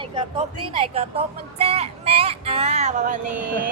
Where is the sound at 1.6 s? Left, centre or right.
Centre.